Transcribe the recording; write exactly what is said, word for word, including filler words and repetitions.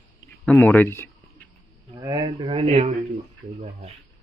Na morai dise.